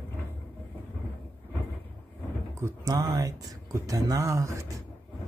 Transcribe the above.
Good night, gute Nacht.